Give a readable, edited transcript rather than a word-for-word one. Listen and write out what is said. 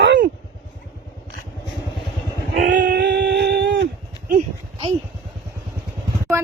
ไอ้